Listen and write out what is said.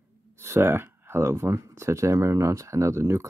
So, hello everyone, today I'm going to announce another new